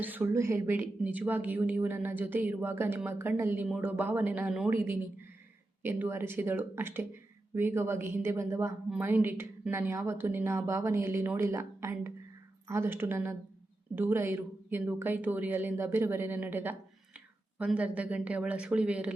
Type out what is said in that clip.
ಸುಳ್ಳು ಹೇಳ್ಬೇಡಿ. ನಿಜವಾಗಿಯೂ ನೀವು ನನ್ನ ಜೊತೆ ಇರುವಾಗ ನಿಮ್ಮ ಕಣ್ಣಲ್ಲಿ ಮೂಡೋ ಭಾವನೆನ ನೋಡಿದೀನಿ ಎಂದು ಅರಚಿದಳು ಅಷ್ಟೇ. ವೇಗವಾಗಿ ಹಿಂದೆ ಬಂದವ, ಮೈಂಡ್ it, ನಾನ್ಯಾವತ್ತೂ ನಿನ್ನ ಆ ಭಾವನೆಯಲ್ಲಿ ನೋಡಿಲ್ಲ ಅಂಡ್ ಆದಷ್ಟು ನನ್ನ ದೂರ ಇರು ಎಂದು ಕೈ ತೋರಿ ಅಲ್ಲಿಂದ ಬಿರಬಿರನೆ ನಡೆದ. ಒಂದರ್ಧ ಗಂಟೆ ಅವಳ ಸುಳಿವೇ ಇರಲಿಲ್ಲ.